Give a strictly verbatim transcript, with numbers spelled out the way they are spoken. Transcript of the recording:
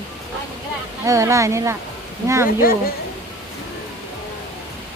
เออลายนี้ละงามอยู่